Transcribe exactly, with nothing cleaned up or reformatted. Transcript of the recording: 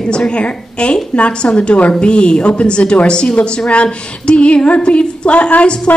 Her hair. A, knocks on the door. B, opens the door. C, looks around. D, heartbeat, fly, eyes flash.